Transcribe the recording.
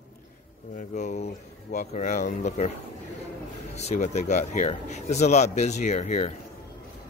I'm gonna go walk around, look or see what they got here. This is a lot busier here.